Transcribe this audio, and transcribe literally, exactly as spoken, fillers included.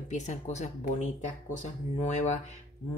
Empiezan cosas bonitas, cosas nuevas.